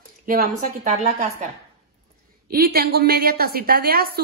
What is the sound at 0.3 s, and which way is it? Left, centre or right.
A woman's voice, right.